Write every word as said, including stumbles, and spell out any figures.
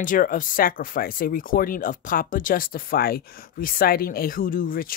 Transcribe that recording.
Of Sacrifice, a recording of Papa Justify reciting a hoodoo ritual.